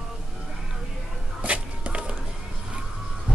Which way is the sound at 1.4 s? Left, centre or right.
Right.